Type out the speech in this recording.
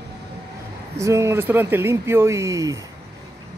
Es un restaurante limpio y